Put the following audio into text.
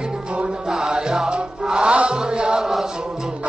تكون معايا حاضر يا رسول الله.